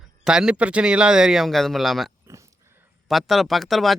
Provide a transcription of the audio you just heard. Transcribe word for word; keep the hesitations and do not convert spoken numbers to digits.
தண்ணி பிரச்சனை இல்லாத ஏரியாவுங்க. அதுவும் இல்லாமல் பத்தல பக்கத்தில்.